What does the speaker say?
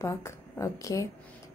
Park. Okay.